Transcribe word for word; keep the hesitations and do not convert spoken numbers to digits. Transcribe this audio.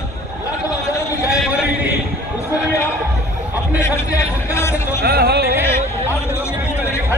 लाखों हजारों की गाय मर रही थी, उसमें भी आप अपने खर्चे सरकार से आप।